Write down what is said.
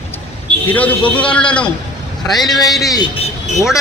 ఈరోజు బొగ్గు గనులను రైల్వేని ఓడ.